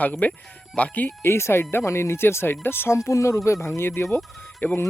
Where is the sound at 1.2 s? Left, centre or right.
Left.